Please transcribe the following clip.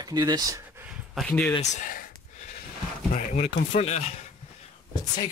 I can do this. I can do this. Right, I'm going to confront her. Take